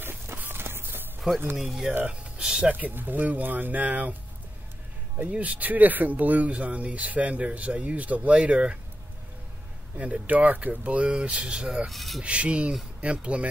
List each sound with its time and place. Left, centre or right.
0.0 s music: right
1.3 s speech: centre
1.9 s speech: centre
2.4 s speech: centre
2.7 s speech: right
5.1 s speech: right
9.9 s speech: right
11.9 s rub: centre
12.2 s speech: right